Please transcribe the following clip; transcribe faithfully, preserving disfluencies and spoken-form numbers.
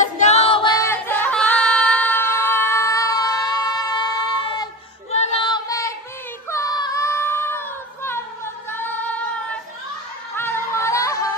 Nowhere to hide. Well, don't make me close one more door. I don't wanna.